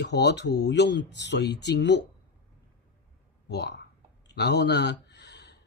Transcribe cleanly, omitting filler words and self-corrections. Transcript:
火土用水金木，哇，然后呢？